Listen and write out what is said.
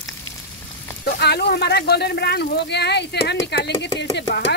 तो आलू हमारा गोल्डन ब्राउन हो गया है, इसे हम निकालेंगे तेल से बाहर।